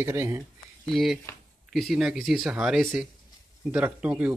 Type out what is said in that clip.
देख रहे हैं ये किसी न किसी सहारे से दरख्तों के।